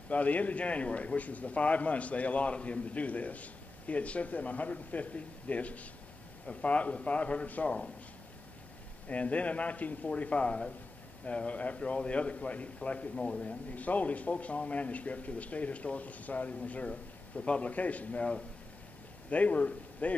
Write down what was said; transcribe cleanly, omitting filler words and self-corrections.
By the end of January, which was the 5 months they allotted him to do this, he had sent them 150 discs with 500 songs. And then in 1945, after all the other, he collected more then, he sold his folk song manuscript to the State Historical Society of Missouri for publication. Now, they